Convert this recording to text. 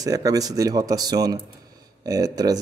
E a cabeça dele rotaciona